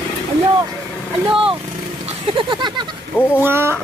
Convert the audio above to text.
Alo! Alo! Oo nga.